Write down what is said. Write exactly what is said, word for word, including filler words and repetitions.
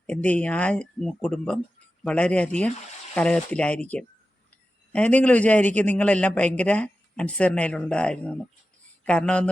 എന്ത് ചെയ്യും? ആ കുടുംബം വളരെയധികം കലഹത്തിലായിരിക്കും. നിങ്ങൾ വിചാരിക്കും നിങ്ങളെല്ലാം ഭയങ്കര അനുസരണയിലുള്ളതായിരുന്നു. കാരണം.